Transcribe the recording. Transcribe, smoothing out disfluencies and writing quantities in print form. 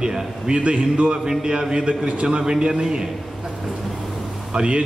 We the Hindu of India, we the Christian of India नहीं है। और ये।